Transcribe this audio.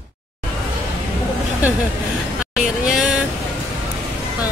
Akhirnya.